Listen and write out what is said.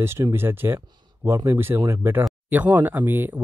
Student ভিসার চেয়ে work permit visa অনেক বেটার। এখন আমি।